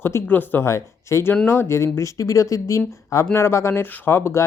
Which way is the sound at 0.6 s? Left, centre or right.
Left.